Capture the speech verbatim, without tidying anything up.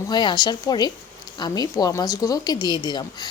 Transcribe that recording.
হয়ে আসার পরে আমি পোয়া মাছগুলোকে দিয়ে দিলাম।